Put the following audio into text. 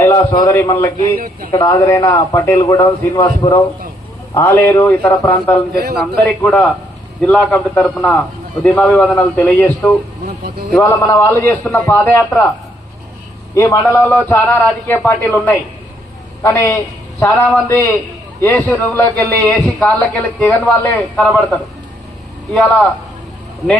మహిళా సోదరీమణులకి, ఇక్కడ హాజరైన పటేల్గూడెం, శ్రీనివాసపురం, ఆలేరు ఇతర ప్రాంతాల నుంచి వచ్చిన అందరికీ కూడా జిల్లా కమిటీ తరఫున ఉద్యమాభివందనాలు తెలియజేస్తూ, ఇవాళ మన వాళ్ళు చేస్తున్న పాదయాత్ర ఈ మండలంలో చాలా రాజకీయ పార్టీలు ఉన్నాయి. కానీ చాలా మంది ఏసీ రూమ్లోకి వెళ్ళి ఏసీ కార్లకి వెళ్ళి దిగని వాళ్ళే కనబడతారు. ఇవాళ.